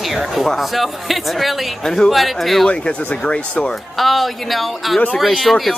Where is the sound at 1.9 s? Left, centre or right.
Centre.